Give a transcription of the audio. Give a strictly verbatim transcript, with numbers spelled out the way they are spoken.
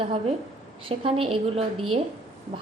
হবে, সেখানে এগুলো দিয়ে।